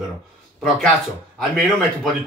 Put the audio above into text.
Però cazzo, almeno metti un po' di